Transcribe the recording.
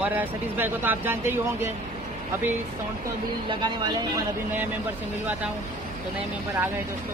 और सतीश भाई को तो आप जानते ही होंगे। अभी साउंड तो भी लगाने वाले हैं, पर अभी नए मेंबर से मिलवाता हूँ। तो नए मेंबर आ गए दोस्तों।